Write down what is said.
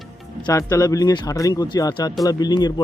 চারতলা বিল্ডিংয়ে শাটারিং করছি। আর চারতলা বিল্ডিংয়ের পর।